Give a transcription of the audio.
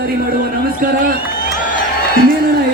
ಮಾಡುವ ನಮಸ್ಕಾರ. ಇನ್ನೇನಣ್ಣ?